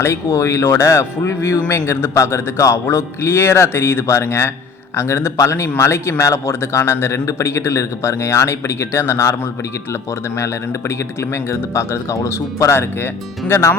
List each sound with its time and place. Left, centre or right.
0.0 s speech: left
2.1 s speech: left
2.8 s speech: left